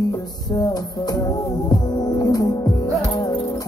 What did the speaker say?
Yourself around. You make me happy.